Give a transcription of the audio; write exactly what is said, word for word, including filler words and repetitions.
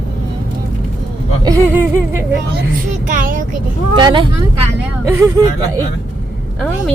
ชื่อไก่โอเค กันเลย กายแล้ว ไปแล้วไปแล้ว อ๋อมี